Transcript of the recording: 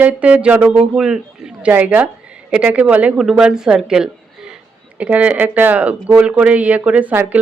চাইতে জনবহুল জায়গা, এটাকে বলে হনুমান সার্কেল। এখানে একটা গোল করে ইয়ে করে সার্কেল।